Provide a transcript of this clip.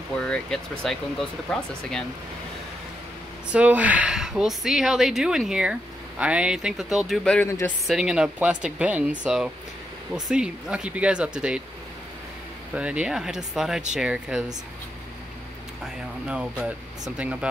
where it gets recycled and goes through the process again. So we'll see how they do in here. I think that they'll do better than just sitting in a plastic bin, so we'll see. I'll keep you guys up to date. But yeah, I just thought I'd share because I don't know, but something about